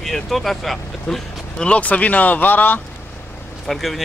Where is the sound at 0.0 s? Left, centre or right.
Centre; by 2.8 s left.